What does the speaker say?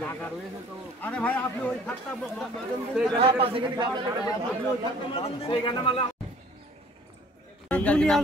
আরে ভাই, আপনি ওই খাটটা।